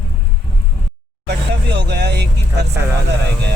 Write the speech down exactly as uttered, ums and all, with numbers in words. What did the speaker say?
कट्टा भी हो गया, एक ही फरसा वाला रह गया।